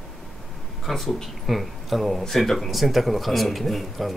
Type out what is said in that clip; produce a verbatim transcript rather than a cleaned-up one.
乾燥機。うん、あの洗濯の洗濯の乾燥機ね。うんうん。あの。